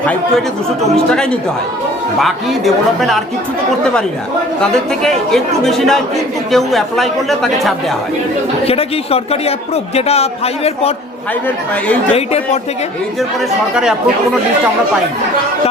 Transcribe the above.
5 to 8-এ 240 টাকাই নিতে হয়। বাকি ডেভেলপমেন্ট আর কিচ্ছু তো করতে পারি না। তাদের থেকে একটু বেশি নয়, কিন্তু কেউ অ্যাপ্লাই করলে তাকে ছাড় দেওয়া হয়। সেটা কি সরকারি অ্যাপ্রুভ, যেটা ফাইভের পর? ফাইভের এইটের পর থেকে? এইটের পরে সরকারি অ্যাপ্রুভ কোনো লিস্ট আমরা পাইনি।